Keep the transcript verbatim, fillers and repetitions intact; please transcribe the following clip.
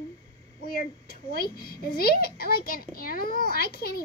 Weird toy. Is it like an animal? I can't even.